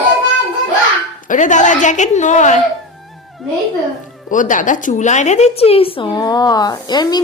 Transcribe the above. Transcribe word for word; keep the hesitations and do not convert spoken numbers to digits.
ওটা দাদার জ্যাকেট নয়। নেই তো। ও দাদা চুল আঁড়ে দিচ্ছিস? ও এমনি।